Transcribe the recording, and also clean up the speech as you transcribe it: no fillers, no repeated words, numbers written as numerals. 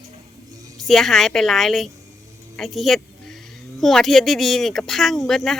เสียหายไปหลายเลย ไอ้ที่เฮ็ด ฮั้วที่เฮ็ดดีๆนี่ก็พังเบิดนะค